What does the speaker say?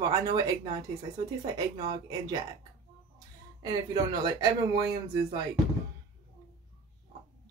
I know what eggnog tastes like. So it tastes like eggnog and Jack. And if you don't know, like Evan Williams is like